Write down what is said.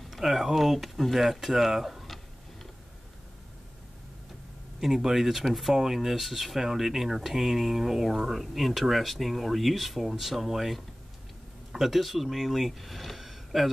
I hope that anybody that's been following this has found it entertaining or interesting or useful in some way. But this was mainly, as